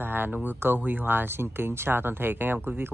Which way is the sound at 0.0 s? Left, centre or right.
Right.